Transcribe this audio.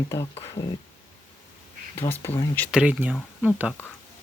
Так, 2,5 чи 3 дня. Ну так.